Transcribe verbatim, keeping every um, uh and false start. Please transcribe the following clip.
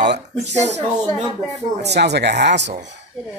But you gotta call a number first. It sounds like a hassle. It is.